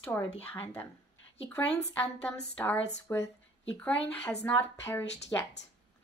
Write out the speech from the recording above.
Story behind them. Ukraine's anthem starts with "Ukraine has not perished yet."